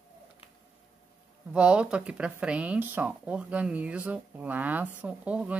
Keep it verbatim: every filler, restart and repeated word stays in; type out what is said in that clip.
Volto aqui pra frente, ó, organizo o laço, organizo.